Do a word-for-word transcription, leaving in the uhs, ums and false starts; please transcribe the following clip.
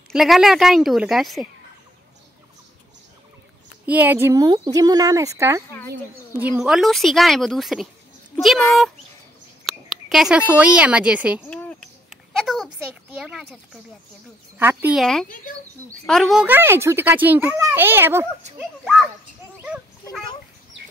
लगा लगा इंटू लगा इससे। ये है जिम्मू, जिम्मू नाम है इसका, जिम्मू। और लूसी कहाँ है वो दूसरी? जिम्मू कैसे सोई है मजे से। ये धूप सेकती है, वहाँ छत पे भी आती है, धूप से आती है। और वो कहाँ है छुटका चिंटू? ए है वो।